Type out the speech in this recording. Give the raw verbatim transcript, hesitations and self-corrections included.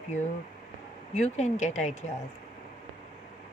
You, you can get ideas.